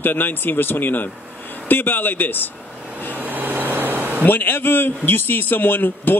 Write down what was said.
19, verse 29. Think about it like this. Whenever you see someone